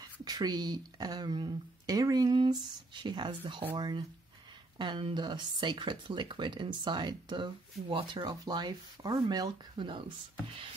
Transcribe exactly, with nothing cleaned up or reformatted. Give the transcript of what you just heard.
Three um, earrings. She has the horn and the sacred liquid inside, the water of life or milk, who knows.